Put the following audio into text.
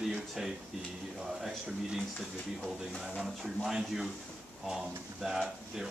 Videotape the extra meetings that you'll be holding, and I wanted to remind you that there